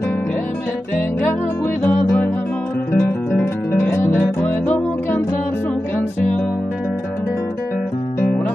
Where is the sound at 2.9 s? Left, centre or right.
Left.